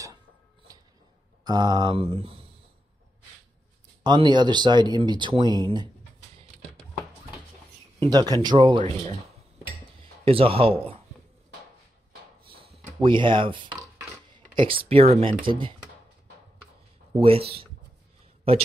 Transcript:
On the other side, in between the controller here, is a hole. We have experimented with a